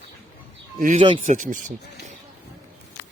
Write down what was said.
İyi renk seçmişsin.